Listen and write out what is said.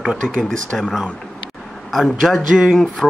Were taken this time round. And judging from